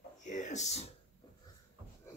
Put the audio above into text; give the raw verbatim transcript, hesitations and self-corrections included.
Yes.